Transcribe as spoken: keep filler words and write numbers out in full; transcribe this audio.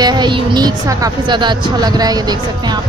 है यूनिक सा, काफ़ी ज़्यादा अच्छा लग रहा है, ये देख सकते हैं आप।